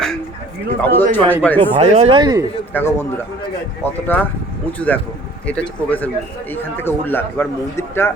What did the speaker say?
বাবু হচ্ছে অনেকবার এসেছে। ভাই হওয়া যায়নি। দেখো বন্ধুরা কতটা উঁচু, দেখো এটা হচ্ছে প্রবেশের মুখ, এইখান থেকে উঠলাম। এবার মন্দিরটা।